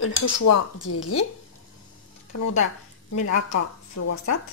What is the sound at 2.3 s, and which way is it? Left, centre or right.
Speech, left.